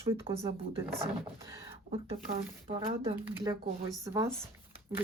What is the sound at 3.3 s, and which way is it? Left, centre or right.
Speech, centre.